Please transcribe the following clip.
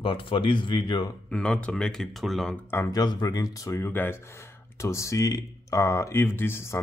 But for this video, not to make it too long, I'm just bringing to you guys to see if this is an